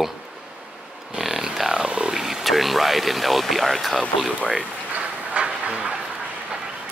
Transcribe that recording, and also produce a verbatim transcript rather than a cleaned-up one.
And uh, we turn right, and that will be Arca Boulevard.